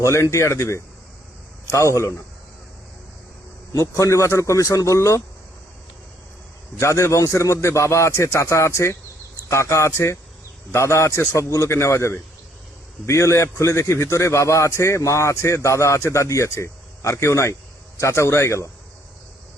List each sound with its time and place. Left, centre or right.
0.0 s a man's voice: left
3.7 s a man's voice: left
6.7 s a man's voice: left